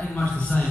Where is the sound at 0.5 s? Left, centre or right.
Left.